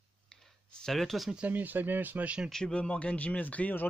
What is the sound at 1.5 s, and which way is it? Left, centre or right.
Speech, right.